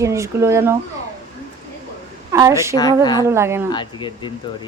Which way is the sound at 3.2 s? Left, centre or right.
Centre.